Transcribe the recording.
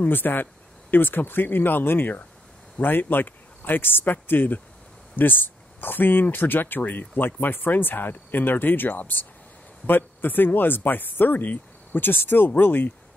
Was that it was completely nonlinear, right? Like, I expected this clean trajectory like my friends had in their day jobs. But the thing was, by 30, which is still really